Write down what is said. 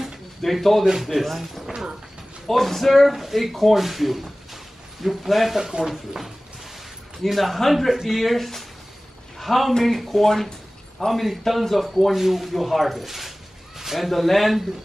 They told us this. Observe a cornfield. You plant a cornfield. In 100 years, how many tons of corn you harvest? And the land